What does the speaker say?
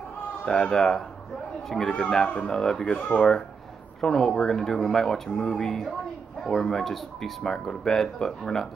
That she can get a good nap in though. That'd be good for her. I don't know what we're gonna do. We might watch a movie, or we might just be smart and go to bed, but we're not the